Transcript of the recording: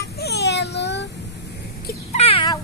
Cabelo. Que tal?